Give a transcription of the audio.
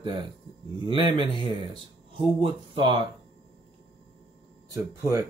That Lemonheads. Who would thought to put